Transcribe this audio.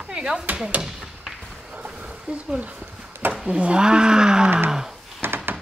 Here you go. This one. Wow.